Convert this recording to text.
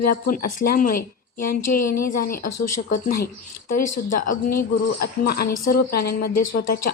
व्यापून असल्यामुळे यांचे येणे जाणे असू शकत नाही. तरीसुद्धा अग्नी, गुरु, आत्मा आणि सर्व प्राण्यांमध्ये स्वतःच्या.